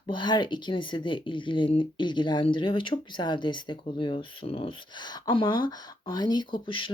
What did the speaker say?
Bu her ikinizi de ilgilendiriyor ve çok güzel destek oluyorsunuz. Ama ani kopuşlar.